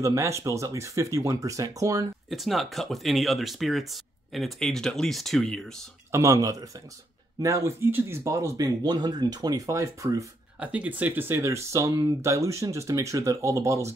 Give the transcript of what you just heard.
The mashbill is at least 51% corn, it's not cut with any other spirits, and it's aged at least 2 years, among other things. Now, with each of these bottles being 125 proof, I think it's safe to say there's some dilution just to make sure that all the bottles